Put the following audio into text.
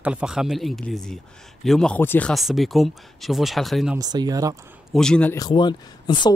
الفخامة الإنجليزية. اليوم اخوتي خاص بكم، شوفوا شحال خلينا من السيارة وجينا الاخوان نصور.